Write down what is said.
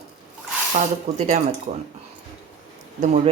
അപ്പോൾ അത് കുതിരാൻ വെക്കുവാണ്. ഇത് മുഴുവൻ.